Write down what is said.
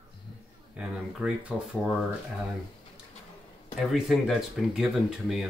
And I'm grateful for everything that's been given to me.